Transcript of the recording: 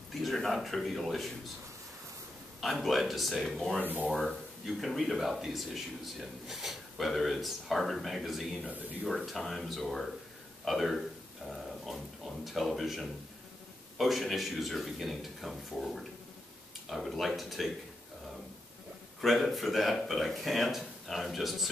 These are not trivial issues. I'm glad to say more and more you can read about these issues in whether it's Harvard Magazine or the New York Times or other on television. Ocean issues are beginning to come forward. I would like to take credit for that, but I can't. I'm just